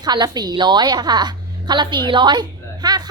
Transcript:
คันละ400อะค่ะ คันละ400ห้า